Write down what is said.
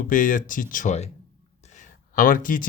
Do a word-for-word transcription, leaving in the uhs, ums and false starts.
পেয়ে যাচ্ছি ছয়। আমার কি?